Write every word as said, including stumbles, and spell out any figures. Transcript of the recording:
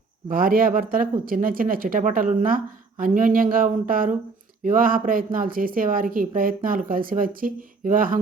భార్యాభర్తలకు చిన్న చిన్న చిటపటలున్నా అన్యోన్యంగా ఉంటారు. వివాహ ప్రయత్నాలు చేసేవారికి ప్రయత్నాలు కలిసి వచ్చి వివాహం.